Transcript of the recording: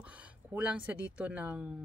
Kulang sa dito ng